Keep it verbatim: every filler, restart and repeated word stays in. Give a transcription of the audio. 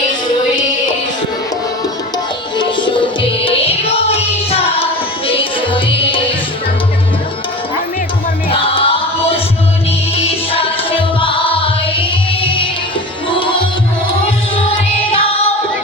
এসো এসো এসো হে বৈশাখ, এসো এসো। তোমার মেয়ে, তোমার মেয়ে। তাপস নিঃশ্বাস বায়ে মুমুর সুরে দাও।